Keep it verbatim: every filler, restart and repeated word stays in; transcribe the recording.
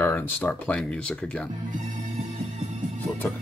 And start playing music again. So it took